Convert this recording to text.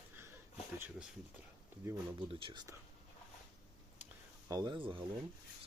йти через фільтр. Тоді вона буде чиста. Але загалом.